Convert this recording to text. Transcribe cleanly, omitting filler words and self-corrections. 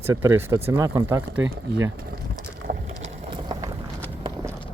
300 ціна, контакти є.